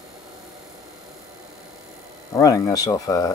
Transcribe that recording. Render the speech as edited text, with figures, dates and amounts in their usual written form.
I'm running this off a